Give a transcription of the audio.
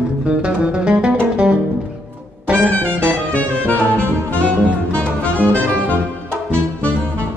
(no speech)